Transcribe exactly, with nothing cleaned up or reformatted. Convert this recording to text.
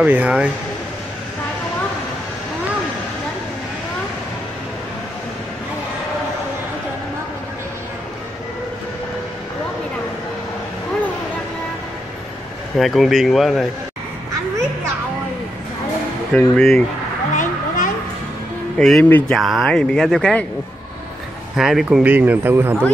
Bị hai. Hai con điên quá đây. Anh biết rồi. Con điên. Im đi chạy, đi ra chỗ khác. Hai đứa con điên rồi tao tao.